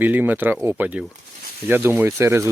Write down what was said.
Мм опадів. Я думаю, цей результат.